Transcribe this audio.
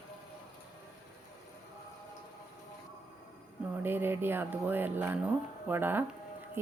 ನೋಡಿ, ರೆಡಿ ಆದವು ಎಲ್ಲನೂ ವಡ.